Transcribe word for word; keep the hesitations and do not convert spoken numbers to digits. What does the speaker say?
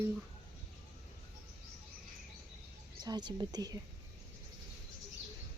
સાજી બધી છે.